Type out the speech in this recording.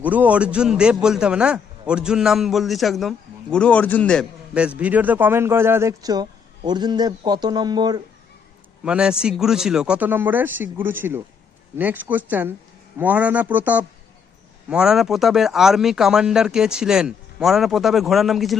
গুরু অর্জুন দেব বলতে হবে না, অর্জুন নাম বল দিচ্ছে একদম, গুরু অর্জুন দেব। বেশ, ভিডিওতে কমেন্ট করে যারা দেখছো, অর্জুন দেব কত নম্বর মানে শিখ গুরু ছিল, কত নম্বরের শিখ গুরু ছিল? Next question, Maharana Pratap, Maharana প্রতাপের army commander কে ছিলেন? মহারানা প্রতাপের ঘোড়ার নাম কি ছিল?